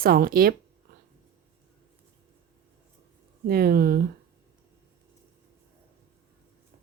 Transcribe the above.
2F 1